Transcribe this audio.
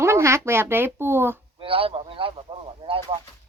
มันหักแบบใดปู่ มีไรบ่ มีไรบ่ เบิ่งบ่ มีไรบ่